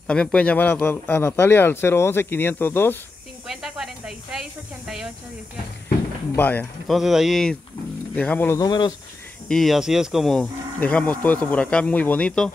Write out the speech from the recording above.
También pueden llamar a Natalia al 011 502 50 46 88 18. Vaya, entonces ahí dejamos los números y así es como dejamos todo esto por acá, muy bonito.